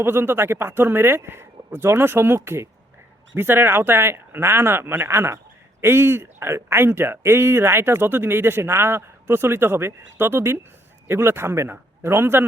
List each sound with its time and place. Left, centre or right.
0.0 s speech: right